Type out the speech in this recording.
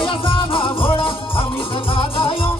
साधा भोळा अमित दादा यो.